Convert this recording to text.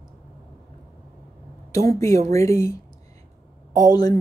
Don't be a ready all-in.